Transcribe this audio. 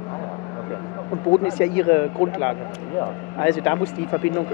Und Boden ist ja ihre Grundlage. Ja. Also da muss die Verbindung